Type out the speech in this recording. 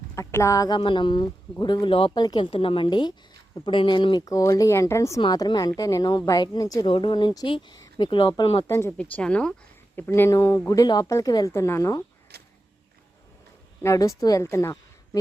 అట్లాగా మనం గుడి లోపలికి వెళ్తున్నామండి. ఇప్పుడు నేను మీకు ఓన్లీ ఎంట్రన్స్ మాత్రమే, అంటే నేను బయట నుంచి రోడ్డు నుంచి మీకు లోపల మొత్తం చూపించాను. ఇప్పుడు నేను గుడి లోపలికి వెళ్తున్నాను, నడుస్తూ వెళ్తున్నా.